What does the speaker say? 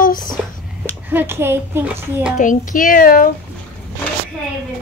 Okay, thank you. Thank you. Okay.